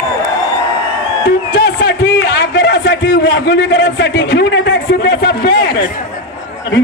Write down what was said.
तुमच्यासाठी, आग्रासाठी, वाघोलीकरांसाठी घेऊन येत एक सुंदरसा पॅच.